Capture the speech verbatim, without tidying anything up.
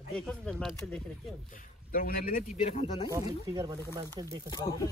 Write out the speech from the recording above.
देखोस् न, मान्छेले देखेर के हुन्छ? तर उनीहरूले नै टिपेर खान्छन् है। पब्लिक फिगर भनेको मान्छेले देखोस् भनेर।